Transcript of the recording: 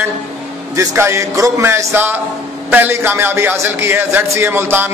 जिसका एक group match था, पहली कामयाबी हासिल की है ZCA Multan.